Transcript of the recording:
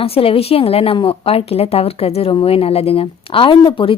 சில விஷயங்களை நம்ம வாழ்க்கையில தவிர்க்கிறது ரொம்பவே நல்லதுங்க. ஆழ்ந்த பொறி.